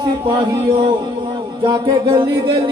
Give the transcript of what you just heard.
सिपाहियों जाके गली गली।